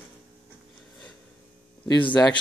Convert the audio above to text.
These is actually